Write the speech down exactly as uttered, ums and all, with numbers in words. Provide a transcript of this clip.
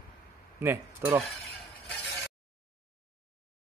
ね、撮ろう。